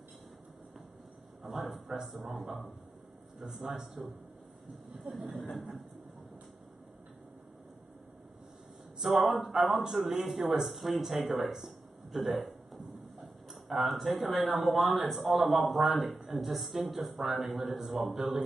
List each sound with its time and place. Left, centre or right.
1.4 s a man's voice: centre
5.1 s speech: right
5.5 s speech: centre
9.0 s speech: centre